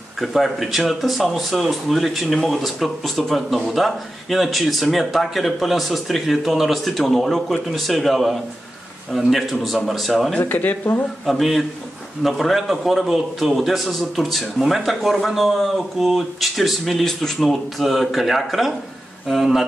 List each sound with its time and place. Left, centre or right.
0.2 s a man's voice: centre
10.4 s speech: left
11.2 s a man's voice: centre